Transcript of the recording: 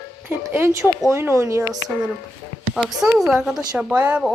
Hep en çok oyun oynayan sanırım. Baksanıza arkadaşlar, bayağı bir